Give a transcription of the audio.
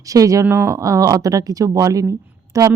সেই জন্য অতটা কিছু বলেনি। তো আমি।